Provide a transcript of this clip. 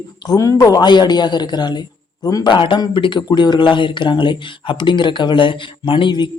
ரொம்ப வாயாடியாக இருக்கிறாளே, ரொம்ப அடம் பிடிக்கக்கூடியவர்களாக இருக்கிறாங்களே அப்படிங்கிற கவலை மனைவி.